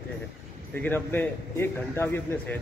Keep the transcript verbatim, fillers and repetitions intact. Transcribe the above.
हैं, लेकिन अपने एक घंटा भी अपने सेहत।